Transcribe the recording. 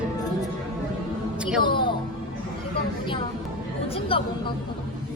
이거 뭐냐, 오징가 뭔가 그거.